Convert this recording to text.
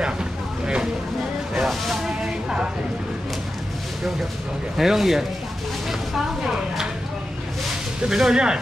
哎，拢伊。这别到遐。